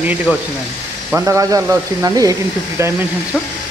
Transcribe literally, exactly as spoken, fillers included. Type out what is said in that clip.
నీట్గా వచ్చిందండి. వంద గజాల్లో వచ్చిందండి. Eighteen fifty dimensions.